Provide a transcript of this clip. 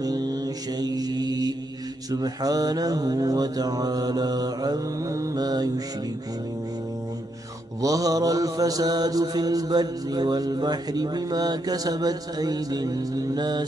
من شيء سبحانه وتعالى عما يشركون. ظهر الفساد في البر والبحر بما كسبت أيدي الناس.